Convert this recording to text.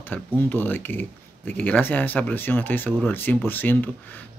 Hasta el punto de que gracias a esa presión estoy seguro al 100%